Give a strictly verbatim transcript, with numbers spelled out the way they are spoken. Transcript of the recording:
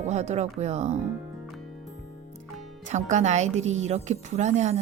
하더라고요. 잠깐 아이들이 이렇게 불안해하는.